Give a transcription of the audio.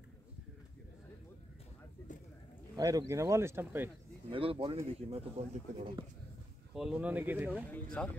भाई रुक गई ना बॉल स्टंप पे। मेरे को तो बॉल नहीं दिखी, मैं तो बॉल देख के दौड़ा। बॉल उन्होंने की थी।